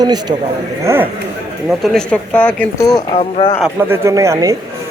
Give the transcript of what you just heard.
নতুন স্টক আমাদের, হ্যাঁ, নতুন স্টকটা কিন্তু আমরা আপনাদের জন্যই আনি।